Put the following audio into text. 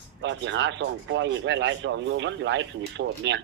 ว่าสิหาช่องปล่อยอีกหลายๆ ช่องอยู่ มันหลายสูตรโพดเนี่ย